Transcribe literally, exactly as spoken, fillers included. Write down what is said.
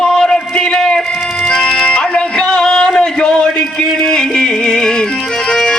ஓரத்திலே அழகான ஜோடி கிளி.